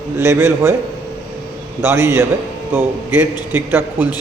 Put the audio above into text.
Level হয়ে দাঁড়িয়ে যাবে। তো গেট ঠিকঠাক খুলছে।